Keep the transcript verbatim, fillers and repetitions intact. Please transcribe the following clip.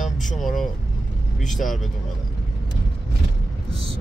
شما رو بیشتر بهتون بدم.